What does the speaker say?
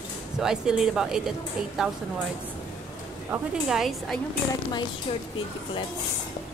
So I still need about 8,000 words. Okay then guys, I hope you like my short video clips.